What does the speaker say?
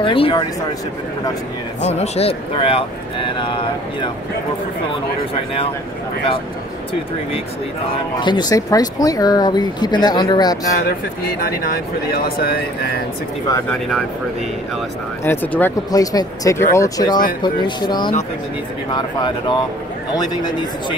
Already? Yeah, we already started shipping production units. Oh, no shit. They're out, and you know, we're fulfilling orders right now. We're about 2 to 3 weeks lead time. Can you say price point, or are we keeping that under wraps? Nah, they're $58.99 for the LSA and $65.99 for the LS9. And it's a direct replacement. Take your old shit off, put new shit on. Nothing that needs to be modified at all. The only thing that needs to change.